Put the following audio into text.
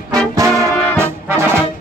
(no speech)